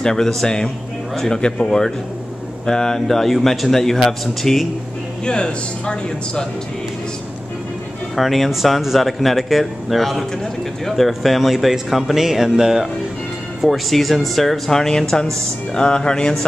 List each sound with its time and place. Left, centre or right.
0.0 s speech: centre
5.2 s speech: centre
8.2 s speech: centre
13.6 s speech: centre